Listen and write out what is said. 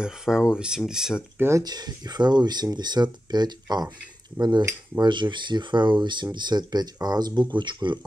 ФЕО 85 і ФЕО 85А. У мене майже всі ФЕО 85А з буквочкою.